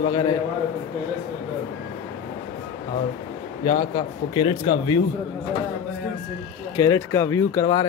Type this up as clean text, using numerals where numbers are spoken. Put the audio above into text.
वगैरह है। और यहाँ का वो कैरेट्स का व्यू करवा रहे।